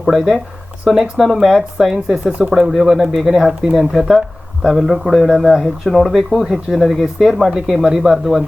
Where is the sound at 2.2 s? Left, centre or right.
Right.